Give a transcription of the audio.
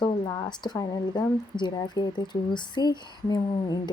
So last ఫైనల్గా giraffe అయితే చూసి మేము ఇంటికి.